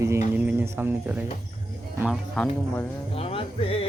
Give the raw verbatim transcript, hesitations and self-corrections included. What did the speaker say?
Engine ফিঞ্জিন সামনে চলে যায়। মাল সাউন্ড কেমন বাজে।